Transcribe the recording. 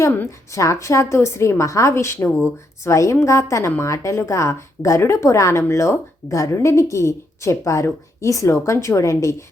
సాక్షాత్తు శ్రీ మహావిష్ణువు స్వయంగా తన మాటలుగా గరుడ పురాణంలో గరుడునికి చెప్పారు. ఈ శ్లోకం చూడండి.